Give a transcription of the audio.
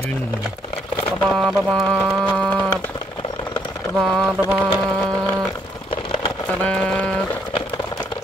ปะปะปะปะ ปะปะปะ ปะปะ